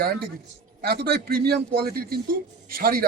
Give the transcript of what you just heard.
Guarantee দিচ্ছি। এতটাই premium কোয়ালিটির কিন্তু শাড়ি।